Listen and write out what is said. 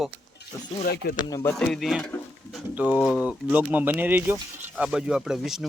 તો શું રાખ્યો તમને બતાવી દઈએ, તો બ્લોગમાં બની રહીજો. આ બાજુ આપણે વિષ્ણુ.